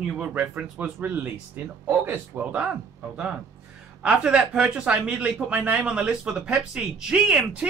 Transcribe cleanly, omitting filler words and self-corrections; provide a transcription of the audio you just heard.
Newer reference was released in August. Well done. Well done. After that purchase, I immediately put my name on the list for the Pepsi GMT.